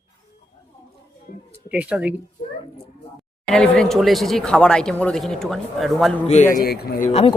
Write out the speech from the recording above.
টেস্টটা দেখি। Finally friend চলে এসেছি, খাবার আইটেমগুলো দেখিনি একটুখানি। রুমাল রুটি আছে। আমি।